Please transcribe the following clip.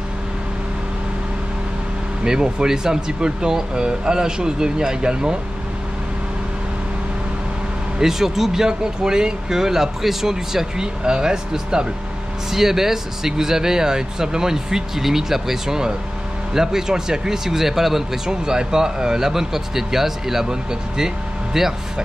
Mais bon, faut laisser un petit peu le temps à la chose de venir également. Et surtout, bien contrôler que la pression du circuit reste stable. Si elle baisse, c'est que vous avez tout simplement une fuite qui limite la pression dans le circuit. Et si vous n'avez pas la bonne pression, vous n'aurez pas la bonne quantité de gaz et la bonne quantité d'air frais.